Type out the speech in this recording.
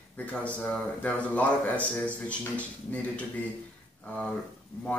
Because there was a lot of essays which needed to be